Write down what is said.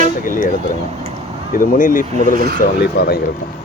கிள்ளி எடுத்துருங்க. இது முனி லீஃப் முதலுக்கும் 7 லீஃபாக தான் இருக்கும்.